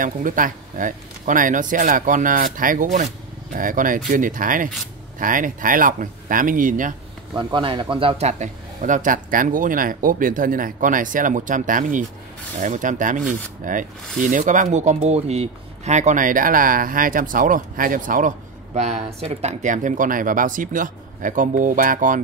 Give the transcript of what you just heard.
Em không đứt tay. Đấy. Con này nó sẽ là con thái gỗ này. Đấy, con này chuyên để thái này, thái này, thái lọc này, 80.000 nhá. Còn con này là con dao chặt này, con dao chặt cán gỗ như này, ốp liền thân như này. Con này sẽ là 180.000. Đấy, 180.000. Đấy. Thì nếu các bác mua combo thì hai con này đã là 260 rồi, 260 rồi. Và sẽ được tặng kèm thêm con này và bao ship nữa. Đấy, combo 3 con.